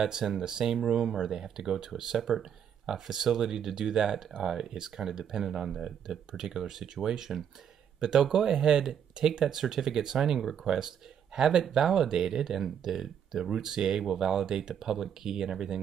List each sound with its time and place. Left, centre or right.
0.0 s speech: centre
10.4 s speech: centre
11.3 s speech: centre